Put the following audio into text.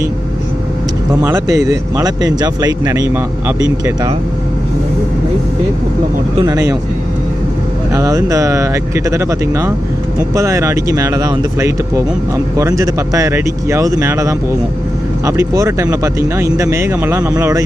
இப்போ மழை பெய்யுது, மழை பெஞ்சால் ஃப்ளைட் நனையுமா அப்படின்னு கேட்டால் ஃப்ளைட் டேக் ஆஃபில் மட்டும் நனையும். அதாவது இந்த கிட்டத்தட்ட பார்த்திங்கன்னா 30,000 அடிக்கு மேலே தான் வந்து ஃப்ளைட்டு போகும். குறைஞ்சது 10,000 அடிக்காவது மேலே தான் போகும். அப்படி போகிற டைமில் பார்த்திங்கன்னா இந்த மேகமெல்லாம் நம்மளோட.